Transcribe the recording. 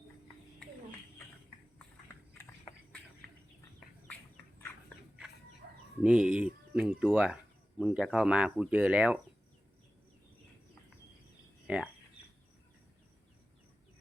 นี่อีกหนึ่งตัว มึงจะเข้ามากูเจอแล้ว เนี่ย